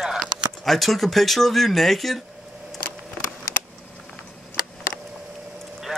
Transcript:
I took a picture of you naked?